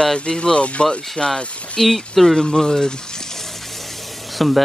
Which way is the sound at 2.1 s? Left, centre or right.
Centre.